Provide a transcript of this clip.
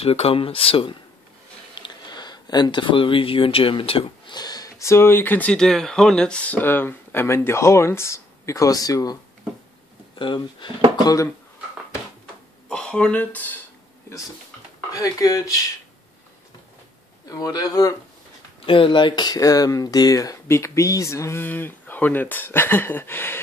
Will come soon. And the full review in German too. So you can see the hornets, I mean the horns, because you call them hornet. Here's a package and whatever. Like the big bees, hornet.